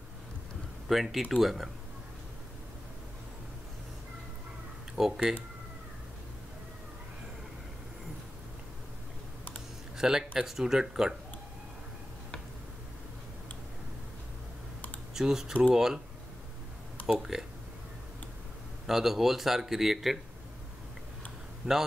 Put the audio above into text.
22 mm. Okay. Select extruded cut. Choose through all. Okay. Now the holes are created. Now